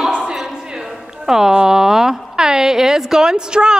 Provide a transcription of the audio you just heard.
Soon too. Aw. It's going strong.